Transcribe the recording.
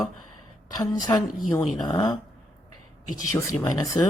탄산 이온이나 HCO3-